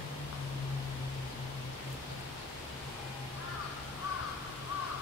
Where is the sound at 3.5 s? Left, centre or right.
Left.